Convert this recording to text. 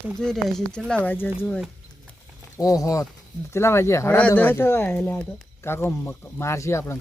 તો જોઈ રહ્યા છે, કેટલા વાગ્યા જોવા. ઓહો, કેટલા વાગે? 10:30 વાગે. થવા આયેલા તો. કાકો મારશે આપણે.